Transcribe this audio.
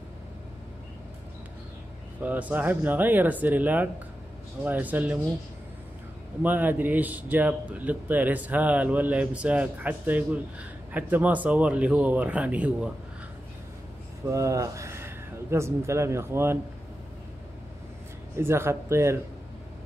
فصاحبنا غير السريلاك الله يسلمه، وما أدري إيش جاب للطير، اسهال ولا امساك، حتى يقول حتى ما صور لي هو، وراني هو. فالقصد من كلامي يا اخوان، إذا أخذت طير.